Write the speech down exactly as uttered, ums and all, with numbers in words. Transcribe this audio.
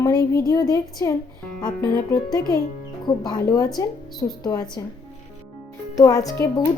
আমার এই ভিডিও দেখছেন, আপনারা প্রত্যেকেই খুব ভালো আছেন, সুস্থ আছেন। তো আজকে বুধ।